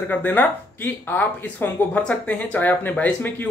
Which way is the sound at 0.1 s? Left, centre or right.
Left.